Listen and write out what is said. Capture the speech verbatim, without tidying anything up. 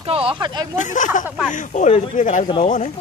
ក៏ហុចឲ្យមួយវាឆក់ទៅបាត់ អូយវាកណ្ដៅកណោណា។